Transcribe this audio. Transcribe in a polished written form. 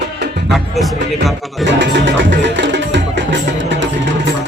काटकसरीने कारखाना चालतो. चांगले.